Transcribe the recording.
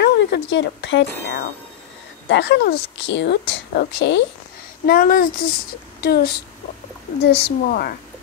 We could get a pet now. That kind of was cute. Okay. Now let's just do this more.